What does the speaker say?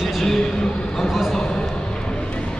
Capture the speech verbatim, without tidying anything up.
Манфасов.